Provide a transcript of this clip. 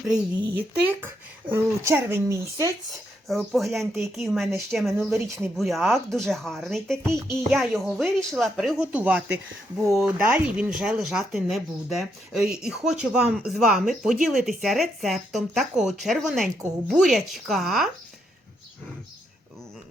Привітик! Червень місяць. Погляньте, який у мене ще минулорічний буряк, дуже гарний такий, і я його вирішила приготувати, бо далі він вже лежати не буде. І хочу вам з вами поділитися рецептом такого червоненького бурячка.